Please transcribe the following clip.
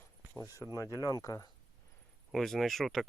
Ось одна ділянка. Ось знайшов.